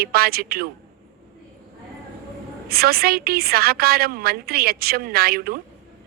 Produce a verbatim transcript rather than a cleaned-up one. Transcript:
డిపాజిట్లు. సొసైటీ సహకారం మంత్రి అచ్చెం నాయుడు.